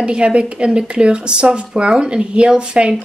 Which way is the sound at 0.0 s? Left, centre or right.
Right.